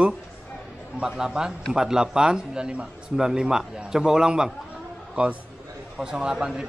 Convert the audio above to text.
48 48 95. 95. Ya. Coba ulang, Bang. 08.